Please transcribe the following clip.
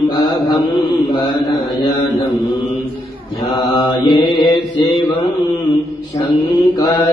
बभम्बनयनं ध्याये शिवं शङ्कर।